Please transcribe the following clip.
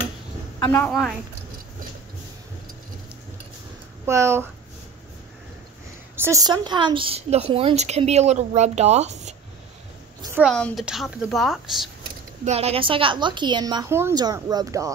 I'm not lying. Well, so sometimes the horns can be a little rubbed off from the top of the box, but I guess I got lucky and my horns aren't rubbed off.